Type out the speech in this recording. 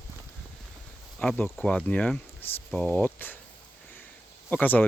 A dokładnie spod okazałego.